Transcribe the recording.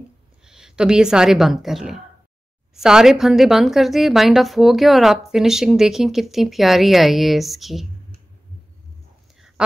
तो अभी ये सारे बंद कर लें, सारे फंदे बंद कर दिए, बाइंड ऑफ हो गया। और आप फिनिशिंग देखें कितनी प्यारी आई है इसकी।